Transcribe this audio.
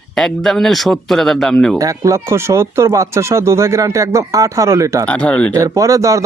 একদম নিলে 70,000 দাম নেবো। 1,70,000 বাচ্চা সহ দুধের গ্যারান্টি একদম 18 লিটার। 18 লিটার। এরপরে দর।